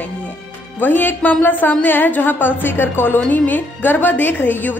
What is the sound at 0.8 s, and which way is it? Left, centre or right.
A woman's voice, left.